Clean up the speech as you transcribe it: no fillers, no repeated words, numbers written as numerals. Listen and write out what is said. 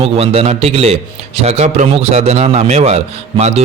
वंदना टिकले, शाखा प्रमुख साधना नामेवार, माधुरी.